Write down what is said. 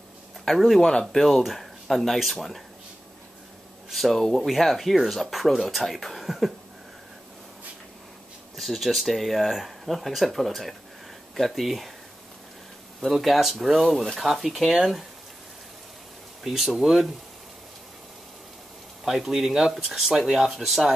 I really want to build a nice one. So what we have here is a prototype. This is just a, well, like I said, a prototype. Got the little gas grill with a coffee can, piece of wood, pipe leading up. It's slightly off to the side.